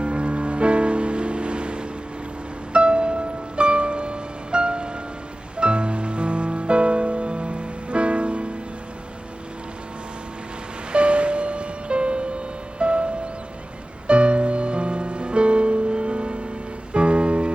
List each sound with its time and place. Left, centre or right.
0.0 s music: right
10.9 s music: right